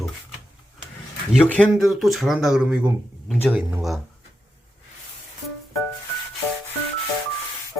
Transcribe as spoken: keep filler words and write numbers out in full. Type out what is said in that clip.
이렇게 했는데도 또 잘한다 그러면 이건 문제가 있는 거야.